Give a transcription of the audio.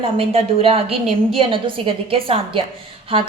ನಮ್ಮಿಂದ ದೂರ ಆಗಿ ನೆಮ್ಮದಿ ಅನ್ನೋದು ಸಿಗೋದಕ್ಕೆ ಸಾಧ್ಯ.